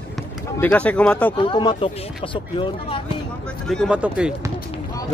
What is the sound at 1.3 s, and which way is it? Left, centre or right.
Speech, left.